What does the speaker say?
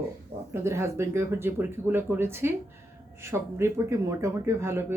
আপনাদের হাজব্যান্ড ওয়াইফের যে পরীক্ষাগুলো করেছি সব রিপোর্টই মোটামুটি ভালো।